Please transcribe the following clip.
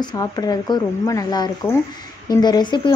சாப்பிட்றதுக்கும் ரொம்ப நல்லாயிருக்கும். இந்த ரெசிபி.